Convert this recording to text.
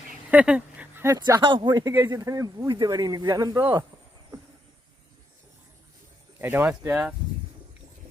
চা হয়ে গেছে তো আমি বুঝতে পারিনি, জানেন তো। এটা মাছটা।